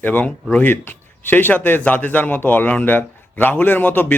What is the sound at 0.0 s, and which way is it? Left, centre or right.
Speech, left.